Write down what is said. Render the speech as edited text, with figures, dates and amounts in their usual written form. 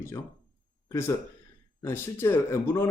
그래서 실제 문헌.